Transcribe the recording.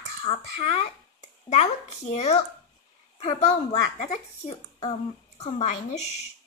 Top hat. That look cute. Purple and black. That's a cute combination.